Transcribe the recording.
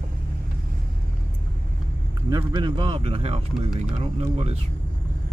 Never been involved in a house moving. I don't know what it's